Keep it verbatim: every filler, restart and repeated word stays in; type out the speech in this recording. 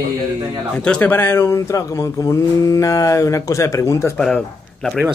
Entonces te van a dar un trabajo, como, como una, una cosa de preguntas para la próxima.